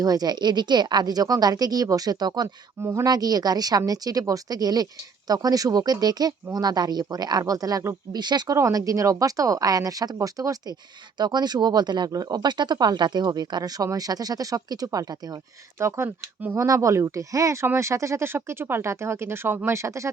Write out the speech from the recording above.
হয়ে যায়। এদিকে আদি যখন গাড়িতে গিয়ে বসে তখন মোহনা গিয়ে গাড়ির সামনের সিটে বসতে গেলে তখনই শুভকে দেখে মোহনা দাঁড়িয়ে পড়ে আর বলতে লাগলো, বিশ্বাস করো অনেক দিনের অভ্যাস তো আয়ানের সাথে বসতে বসতে। তখনই শুভ বলতে লাগলো, অভ্যাসটা তো পাল্টাতে হবে, কারণ সময়ের সাথে সাথে সব কিছু পাল্টাতে হয়। তখন মোহনা বলে উঠে, হ্যাঁ সময়ের সাথে সাথে সব কিছু পাল্টাতে হয়, কিন্তু সময়ের সাথে সাথে।